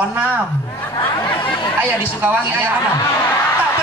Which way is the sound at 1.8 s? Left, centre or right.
Right.